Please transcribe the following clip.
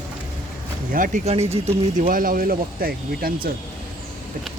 ह्या ठिकाणी जी तुम्ही दिवा लावलेलं बघताय विटांचं, तर.